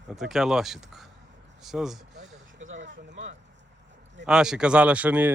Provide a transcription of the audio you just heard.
Отаке лошадко. Все. Що казали, що нема. А, ще казали, що не.